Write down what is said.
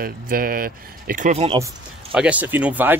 The equivalent of, I guess if you know